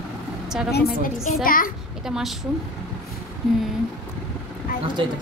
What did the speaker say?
চার রকমের পিৎজা। এটা মাশরুম।